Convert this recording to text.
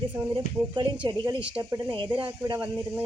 സൗന്ദര്യം പൂക്കളെയും ചെടികളും ഇഷ്ടപ്പെടുന്ന ഏതൊരാൾക്കും ഇവിടെ വന്നിരുന്ന്.